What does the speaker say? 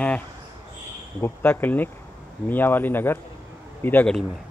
हैं गुप्ता क्लिनिक, मियांवाली नगर, पीरागढ़ी में।